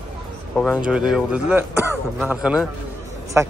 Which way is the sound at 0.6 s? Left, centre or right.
Centre.